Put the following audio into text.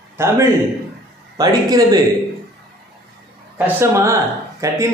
தமிழ் படிக்கிறது கஷ்டமா? கठिन.